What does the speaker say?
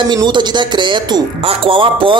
Minuta de decreto, a qual após